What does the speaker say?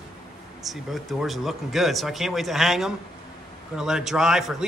See, both doors are looking good, so I can't wait to hang them. I'm gonna let it dry for at least